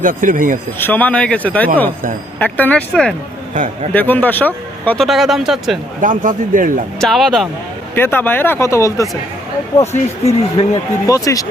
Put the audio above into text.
যাচ্ছিল, ভেঙেছে। সমান হয়ে গেছে, তাই তো? সমান হচ্ছে, হ্যাঁ। একটা নেসছেন? হ্যাঁ। দেখুন দর্শক, কত টাকা দাম চাচ্ছেন? দাম চাচ্ছি 1.5 লাখ। চাওয়া দাম। ক্রেতা ভাইয়েরা কত বলতেছে? 25-30 ভেঙে 30। 25।